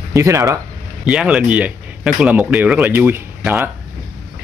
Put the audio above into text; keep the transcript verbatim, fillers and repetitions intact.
Như thế nào đó, dán lên như vậy nó cũng là một điều rất là vui đó.